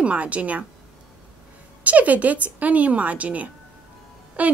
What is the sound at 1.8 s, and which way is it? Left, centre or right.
Speech, right.